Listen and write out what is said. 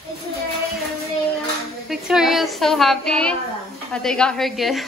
Victoria's so happy that they got her gift.